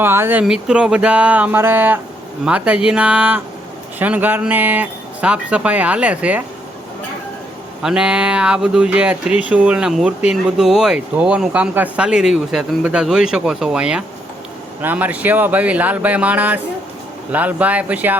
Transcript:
આજે મિત્રો બધા અમારે માતાજીના શણગારને સાફ સફાઈ હાલે છે અને આ બધું જે ત્રિશૂળ ને મૂર્તિ ને બધું હોય ધોવાનું કામકાજ ચાલી રહ્યું છે. તમે બધા જોઈ શકો છો અહીંયા. અને અમારે સેવાભાવી લાલભાઈ માણસ, લાલભાઈ, પછી આ.